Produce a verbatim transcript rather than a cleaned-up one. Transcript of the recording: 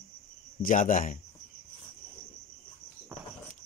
ज़्यादा है।